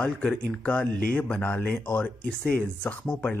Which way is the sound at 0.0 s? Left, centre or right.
Centre.